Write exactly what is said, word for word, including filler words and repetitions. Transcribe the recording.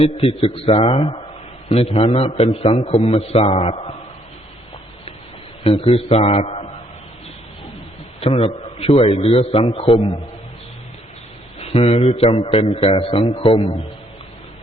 นิตที่ศึกษา ในฐานะเป็นสังคมศาสตร์ คือศาสตร์ สำหรับช่วยเหลือสังคม หรือจำเป็นแก่สังคม